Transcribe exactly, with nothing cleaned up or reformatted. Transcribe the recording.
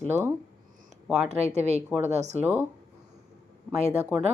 Water అయితే వేయకూడదు అసలు. మైదా కూడా.